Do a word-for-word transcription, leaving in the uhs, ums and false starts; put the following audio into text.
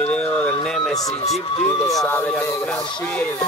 Video del Nemesis, Jeep Tú lo sabes, negra.